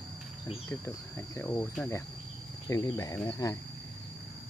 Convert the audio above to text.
Tiếp tục thành cái ô rất là đẹp trên cái bể thứ hai.